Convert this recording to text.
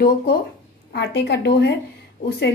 Dough को, आटे का डो है उसे।